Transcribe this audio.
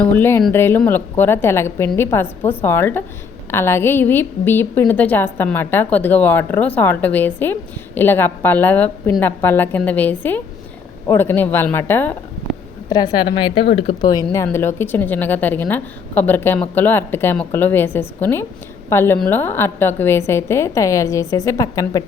నువ్వులు, ఎండ్రాయిలు, ములక్కూర, తెలగపిండి, పసుపు, సాల్ట్, అలాగే ఇవి బియ్య పిండితో చేస్తామన్నమాట. కొద్దిగా వాటరు, సాల్ట్ వేసి ఇలాగ అప్పాల పిండి అప్పాల కింద వేసి ఉడకనివ్వాలన్నమాట. ప్రసాదం అయితే ఉడికిపోయింది. అందులోకి చిన్న చిన్నగా తరిగిన కొబ్బరికాయ ముక్కలు, అరటికాయ ముక్కలు వేసేసుకుని పళ్ళెంలో అరటాకు వేసి అయితే తయారు చేసేసి పక్కన.